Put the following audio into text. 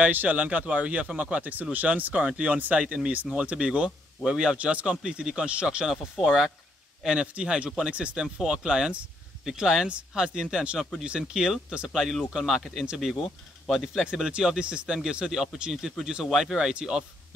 Guys, Sheldon Katwaroo here from Aquatic Solutions, currently on site in Mason Hall, Tobago, where we have just completed the construction of a 4-rack NFT hydroponic system for our clients. The clients has the intention of producing kale to supply the local market in Tobago, but the flexibility of the system gives her the opportunity to produce a wide variety of